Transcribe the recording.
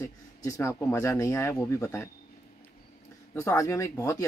जिसमें आपको मज़ा नहीं आया वो भी बताएं। दोस्तों आज भी हम एक बहुत ही